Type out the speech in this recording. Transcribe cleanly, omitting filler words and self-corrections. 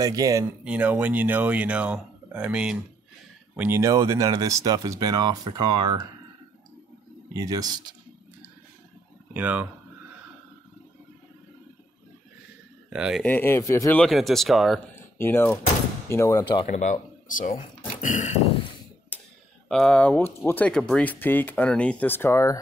Again, you know, when you know, you know. I mean, when you know that none of this stuff has been off the car, you just, you know. If you're looking at this car, you know what I'm talking about. So we'll take a brief peek underneath this car.